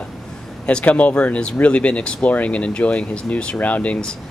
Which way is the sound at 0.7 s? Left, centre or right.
Centre.